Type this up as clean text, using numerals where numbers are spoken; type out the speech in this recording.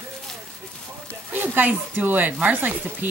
What are you guys doing? Mars likes to pee.